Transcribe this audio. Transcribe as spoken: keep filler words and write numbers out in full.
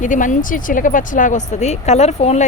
ఇది మంచి చిలక పచ్చలాగా వస్తుంది కలర్ ఫోన్లో.